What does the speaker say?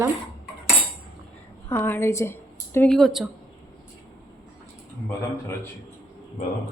আর এই যে তুমি কি করছো? বাদাম ছাড়াচ্ছি, বাদাম।